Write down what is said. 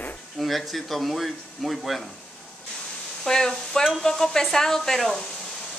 Un éxito muy, muy bueno. Fue un poco pesado, pero